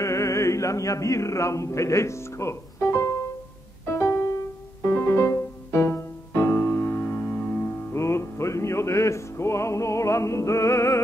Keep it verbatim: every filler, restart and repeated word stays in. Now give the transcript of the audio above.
La mia birra a un tedesco. Tutto il mio desco a un olandese.